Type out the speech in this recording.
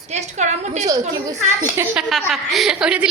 Test করো আম্মু, test করো। ওটা।